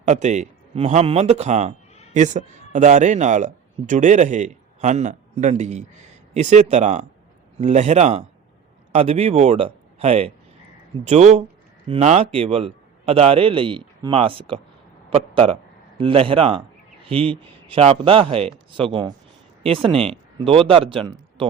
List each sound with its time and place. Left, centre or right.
0.0 s a man's voice: right